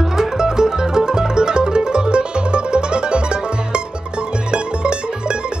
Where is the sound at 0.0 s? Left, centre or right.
Centre.